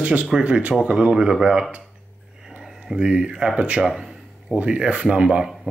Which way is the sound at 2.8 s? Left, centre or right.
Centre.